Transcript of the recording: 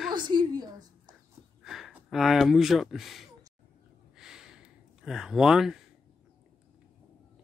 Serious. Haya, mwisho. One.